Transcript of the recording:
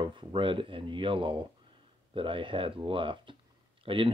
Of red and yellow that I had left. I didn't